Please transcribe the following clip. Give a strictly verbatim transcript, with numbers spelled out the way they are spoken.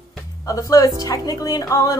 While the Flow is technically an all-in